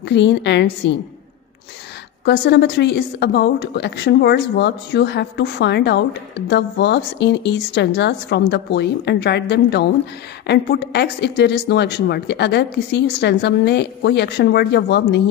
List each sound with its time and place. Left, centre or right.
0.1 s a woman's voice: left
2.2 s a woman's voice: left